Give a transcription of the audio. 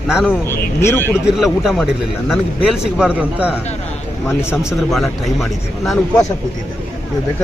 ನಾನು ನೀರು ಕುಡ್ತಿರಲಿಲ್ಲ, ಊಟ ಮಾಡಿರಲಿಲ್ಲ. ನನಗೆ ಬೇಲ್ ಸಿಗಬಾರ್ದು ಅಂತ ಮಾನ್ಯ ಸಂಸದರು ಭಾಳ ಟ್ರೈ ಮಾಡಿದ್ರು. ನಾನು ಉಪವಾಸ ಕೂತಿದ್ದೆ. ನೀವು ಬೇಕಾದ್ರೆ.